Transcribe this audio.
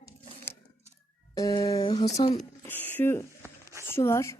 Hasan şu var.